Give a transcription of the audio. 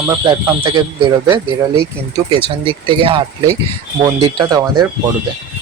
নম্বর platform থেকে বেরোবে, বেরোলেই কিন্তু পেছন দিক থেকে হাঁটলেই মন্দিরটা তোমাদের পড়বে।